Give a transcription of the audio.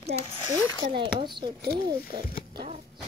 That's it that I also do, but gosh.